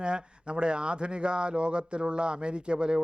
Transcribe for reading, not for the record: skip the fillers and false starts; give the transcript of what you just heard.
നമ്മുടെ ആധുനിക ലോകത്തിലുള്ള അമേരിക്ക പോലെയുള്ള.